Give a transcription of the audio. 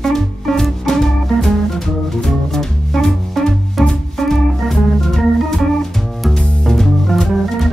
(no speech)